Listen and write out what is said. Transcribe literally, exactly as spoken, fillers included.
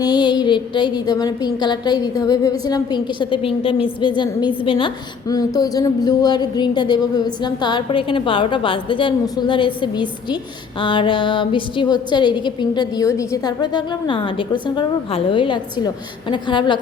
এই রেডটাই দিতে হবে, মানে পিঙ্ক কালারটাই দিতে হবে। ভেবেছিলাম পিঙ্কের সাথে পিঙ্কটা মিশবে মিশবে না, তো ওই জন্য ব্লু আর গ্রিনটা দেবো ভেবেছিলাম। তারপরে এখানে বারোটা বাজতে যায় আর মুসুলধারে এসছে বৃষ্টি, আর বৃষ্টি হচ্ছে, আর এদিকে পিঙ্কটা দিয়েও দিয়েছে। তারপরে দেখলাম না, ডেকোরেশন করার পর ভালোই লাগছিলো, মানে খারাপ লাগ।